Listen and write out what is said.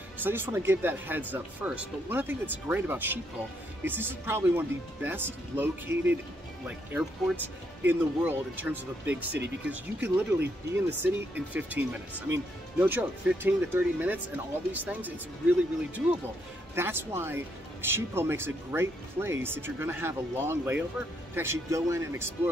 So I just want to give that heads up first. But one thing that's great about Schiphol is this is probably one of the best located airports in the world in terms of a big city, because you can literally be in the city in 15 minutes. I mean, no joke, 15 to 30 minutes and all these things, it's really, really doable. That's why Schiphol makes a great place if you're going to have a long layover to actually go in and explore.